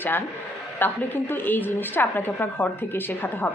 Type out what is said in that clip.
চান, তাহলে কিন্তু এই জিনিসটা আপনাকে আপনার ঘর থেকে শেখাতে হবে।